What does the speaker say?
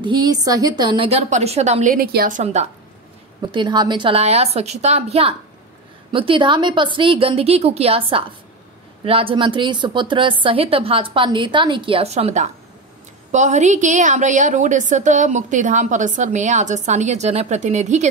सहित नगर परिषद अमले ने किया श्रमदान। मुक्तिधाम में चलाया स्वच्छता अभियान। मुक्तिधाम में पसरी गंदगी को किया साफ। राज्य मंत्री सुपुत्र सहित भाजपा नेता ने किया श्रमदान। पोहरी के आमरैया रोड स्थित मुक्तिधाम परिसर में आज स्थानीय जनप्रतिनिधि के